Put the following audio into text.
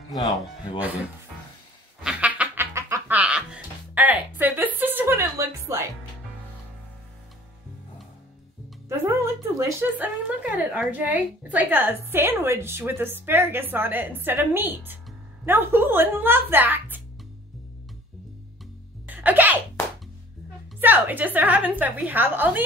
No, it wasn't. All right, so this is what it looks like. Doesn't it look delicious? I mean, look at it, RJ. It's like a sandwich with asparagus on it instead of meat. Now, who wouldn't love that? Okay, so it just so happens that we have all the